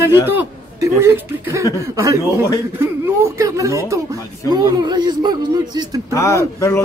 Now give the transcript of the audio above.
Carnalito, te voy a explicar algo. No, güey. No, carnalito. No, maldición, no, los Reyes Magos no existen, perdón. Ah, pero los